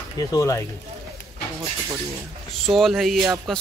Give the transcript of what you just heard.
ये सोल आएगी। बहुत बढ़िया शॉल है ये आपका।